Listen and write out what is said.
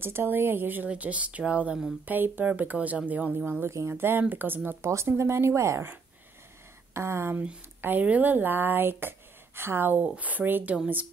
Digitally, I usually just draw them on paper because I'm the only one looking at them, because I'm not posting them anywhere. I really like how freedom is.